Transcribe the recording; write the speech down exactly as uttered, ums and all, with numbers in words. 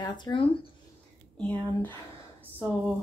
Bathroom. And so.